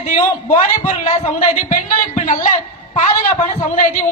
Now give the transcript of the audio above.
போதைப் பொருள் சமுதாயத்தையும் பெண்களுக்கு நல்ல பாதுகாப்பான சமுதாயத்தையும்.